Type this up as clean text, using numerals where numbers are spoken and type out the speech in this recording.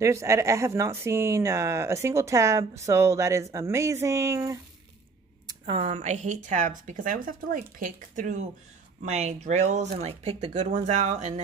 I have not seen a single tab, so that is amazing. I hate tabs because I always have to like pick through my drills and like pick the good ones out, and